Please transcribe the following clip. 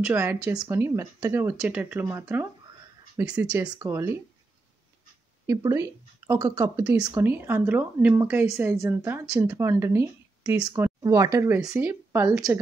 కొంచెం యాడ్ చేసుకొని మెత్తగా వచ్చేటట్లు మాత్రం మిక్సీ చేసుకోవాలి. ఇప్పుడు ఒక కప్పు తీసుకొని అందులో నిమ్మకాయ సైజ్ అంతా చింతపండుని తీసుకొని వాటర్ వేసి పల్చగా.